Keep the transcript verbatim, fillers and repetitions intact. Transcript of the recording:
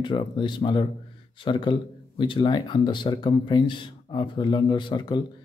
Of the smaller circle which lie on the circumference of the longer circle.